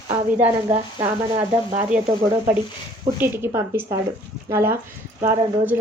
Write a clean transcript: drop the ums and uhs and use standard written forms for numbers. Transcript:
ఆ విధానంగా రామనాథం భార్యతో గొడవపడి పుట్టింటికి పంపిస్తాడు. అలా వారం రోజులు.